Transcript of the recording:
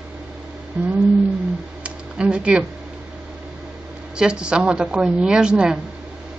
Такие, тесто само такое нежное.